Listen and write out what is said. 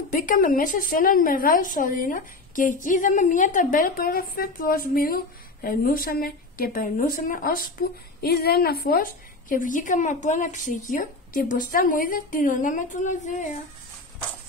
Μπήκαμε μέσα σε έναν μεγάλο σωλήνα και εκεί είδαμε μια ταμπέλα που έγραφε προς Μηρού. Περνούσαμε και περνούσαμε ώσπου είδα ένα φως και βγήκαμε από ένα ψυγείο και μπροστά μου είδα την νονά με τον Ανδρέα.